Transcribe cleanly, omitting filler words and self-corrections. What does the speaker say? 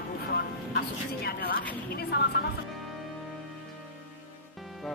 Ghufron. Asumsinya adalah ini sama-sama.